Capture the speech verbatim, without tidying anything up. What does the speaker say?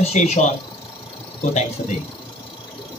Association two times a day.